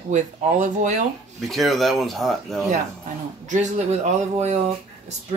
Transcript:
With olive oil. Be careful, that one's hot. No. Yeah, I know. Drizzle it with olive oil.